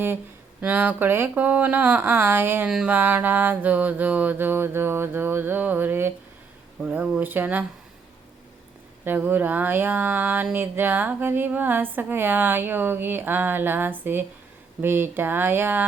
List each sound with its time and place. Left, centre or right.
0.6 s speech: right
6.8 s speech: centre
9.0 s speech: right